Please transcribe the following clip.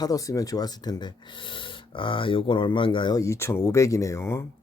사뒀으면 좋았을 텐데. 아, 요건 얼마인가요? 2,500이네요.